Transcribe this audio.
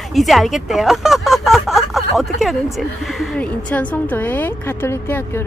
이제 알겠대요. 어떻게 하는지. 인천 송도의 가톨릭 대학교로.